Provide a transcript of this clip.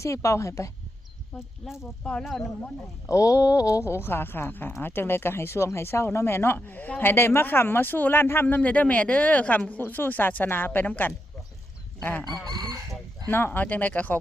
ซี่เป่าให้ไป เราบ่เป่าเราเอาน้ำมนต์ให้ โอ้โอ้โอ้ค่ะค่ะค่ะเอาจังไดก็ให้ช่วงให้เศร้าเนาะแม่เนาะให้ได้มาค้ำมาสู้ล้านถ้ำน้ำเด้อแม่เด้อค้ำสู้ศาสนาไปน้ำกัน เนาะเอาจังไดก็ขอบ